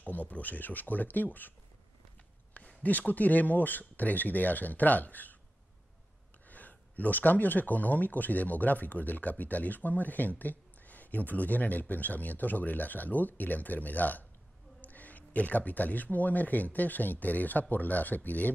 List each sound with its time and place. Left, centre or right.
0.0 s speech: left
2.8 s speech: left
6.5 s speech: left